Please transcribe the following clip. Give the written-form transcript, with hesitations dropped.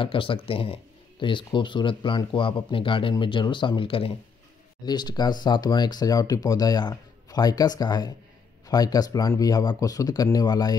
कर सकते हैं। तो इस खूबसूरत प्लांट को आप अपने गार्डन में ज़रूर शामिल करें। लिस्ट का सातवां एक सजावटी पौधा या फाइकस का है। फाइकस प्लांट भी हवा को शुद्ध करने वाला।